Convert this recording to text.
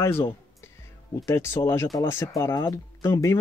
Ó. O teto solar já está lá separado. Também.